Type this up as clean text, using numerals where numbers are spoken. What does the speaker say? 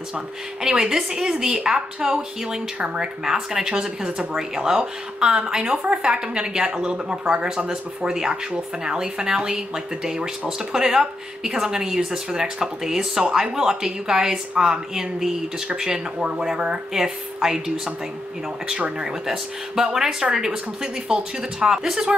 This month. Anyway, this is the Apto Healing Turmeric Mask, and I chose it because it's a bright yellow. I know for a fact I'm gonna get a little bit more progress on this before the actual finale, like the day we're supposed to put it up, because I'm gonna use this for the next couple days. So I will update you guys in the description or whatever if I do something, you know, extraordinary with this. But when I started, it was completely full to the top. This is where